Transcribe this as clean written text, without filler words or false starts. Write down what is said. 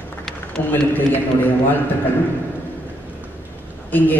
உங்களுக்கு என்னுடைய வாழ்த்துக்கள். இங்கே.